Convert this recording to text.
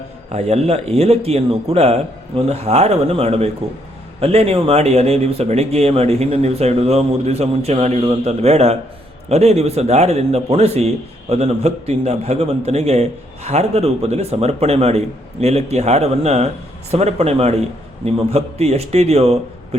ಆ ಎಲ್ಲ ಏಲಕ್ಕಿಯನ್ನು ಕೂಡ ಒಂದು ಹಾರವನ್ನು ಮಾಡಬೇಕು. ಅಲ್ಲೇ ನೀವು ಮಾಡಿ, ಅದೇ ದಿವಸ ಬೆಳಗ್ಗೆಯೇ ಮಾಡಿ, ಹಿಂದಿನ ದಿವಸ ಇಡುವುದೋ 3 ದಿವಸ ಮುಂಚೆ ಮಾಡಿ ಇಡುವಂಥದ್ದು ಬೇಡ. ಅದೇ ದಿವಸ ದಾರದಿಂದ ಪೊಣೆಸಿ ಅದನ್ನು ಭಕ್ತಿಯಿಂದ ಭಗವಂತನಿಗೆ ಹಾರದ ರೂಪದಲ್ಲಿ ಸಮರ್ಪಣೆ ಮಾಡಿ, ಏಲಕ್ಕಿ ಹಾರವನ್ನು ಸಮರ್ಪಣೆ ಮಾಡಿ. ನಿಮ್ಮ ಭಕ್ತಿ ಎಷ್ಟಿದೆಯೋ.